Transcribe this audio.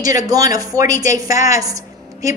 You to go on a 40-day fast. People